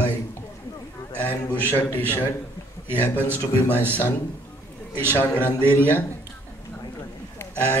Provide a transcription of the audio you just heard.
And Busha t-shirt. He happens to be my son, Ishan Randeria. And